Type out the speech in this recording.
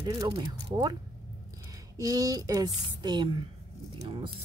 Lo mejor. Y digamos.